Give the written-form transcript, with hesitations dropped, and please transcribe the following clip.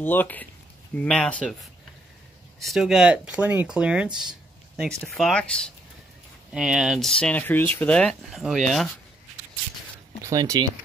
Look, massive. Still got plenty of clearance, thanks to Fox and Santa Cruz for that. Oh yeah, plenty.